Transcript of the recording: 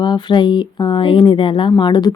Fry ಏನಿದೆ ಅಲ್ಲ, ಮಾಡೋದು.